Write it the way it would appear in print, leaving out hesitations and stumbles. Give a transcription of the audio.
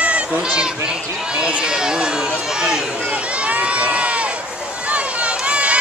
Coaching penalty called against the Warriors.